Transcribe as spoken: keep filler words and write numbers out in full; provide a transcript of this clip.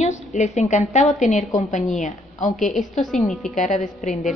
Les encantaba tener compañía, aunque esto significara desprenderse.